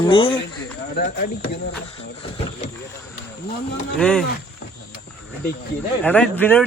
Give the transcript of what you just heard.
എടാ.